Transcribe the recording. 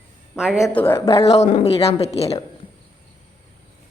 മഴയത്ത് വെള്ളമൊന്നും വീഴാൻ പറ്റിയേല.